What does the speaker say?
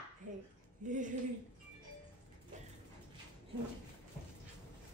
Hey.